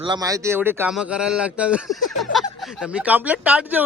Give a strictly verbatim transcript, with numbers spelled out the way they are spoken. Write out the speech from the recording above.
तुला माहिती आहे, एवढी कामं करायला लागतात तर मी कम्प्लीट ताट जेवलो.